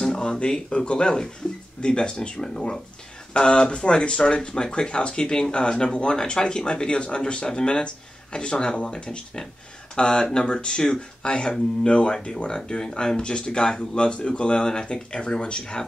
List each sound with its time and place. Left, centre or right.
0.4 s speech: left
3.3 s speech: left
13.9 s speech: left